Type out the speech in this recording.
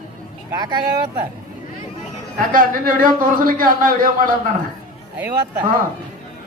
ಕಾಕಾಗ 50. ಯಾಕ ನಿನ್ನ ವಿಡಿಯೋ ತೋರಿಸ್ಲಿಕ್ಕೆ ಅಣ್ಣ ವಿಡಿಯೋ ಮಾಡಂತಾನ. 50. ಹಾ.